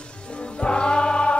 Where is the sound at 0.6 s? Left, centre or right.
Left.